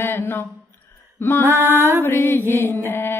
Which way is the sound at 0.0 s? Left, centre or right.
Left.